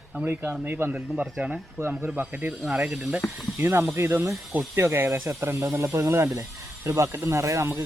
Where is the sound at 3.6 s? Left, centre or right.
Right.